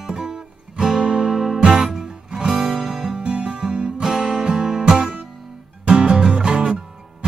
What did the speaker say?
(no speech)